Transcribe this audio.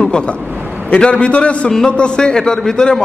কথা। এটার ভিতরে সুন্নত আছে, এটার ভিতরে।